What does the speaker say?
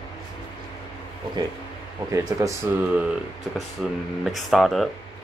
OK，这个是 Maxstar 的。